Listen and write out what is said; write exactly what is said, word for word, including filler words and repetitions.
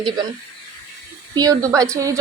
দিবেন। Pure Dubai cherry.